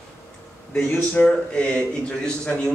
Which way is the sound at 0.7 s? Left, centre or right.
Left.